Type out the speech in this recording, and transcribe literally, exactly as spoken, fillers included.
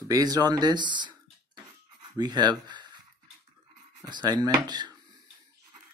Based on this, we have assignment.